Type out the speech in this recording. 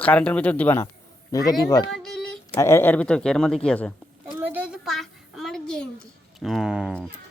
কারেন্টের ভিতর দিবা না, দিতে বিপদ। আর এর ভিতর কি, এর মধ্যে কি আছে? এর মধ্যে আমার গেঞ্জি। ও।